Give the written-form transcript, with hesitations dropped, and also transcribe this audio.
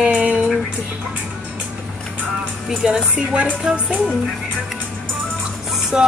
And we're gonna see what it comes in. So.